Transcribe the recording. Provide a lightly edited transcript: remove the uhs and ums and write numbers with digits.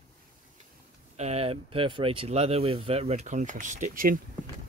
Perforated leather with red contrast stitching.